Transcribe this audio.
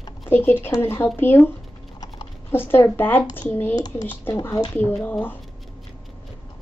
They could come and help you. Unless they're a bad teammate and just don't help you at all.